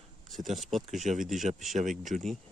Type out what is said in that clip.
C'est un spot que j'avais déjà pêché avec Johnny.